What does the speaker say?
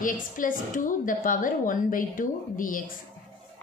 X plus 2 the power 1 by 2 dx.